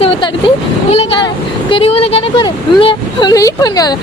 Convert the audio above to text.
बता रही थी, बोला गाना करी, बोला गाना करे ले बोले ये कौन गाना।